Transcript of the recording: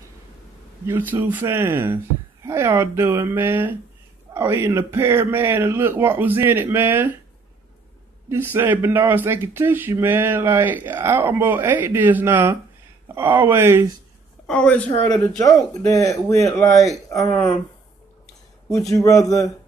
YouTube fans, how y'all doing, man? I was eating a pear, man, and look what was in it, man. This St. Bernard steak and tissue, man. Like, I almost ate this now. I always heard of the joke that went like, would you rather